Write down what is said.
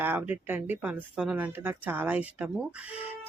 Favourite అండి. పనసతొనలు అంటే నాకు చాలా ఇష్టము.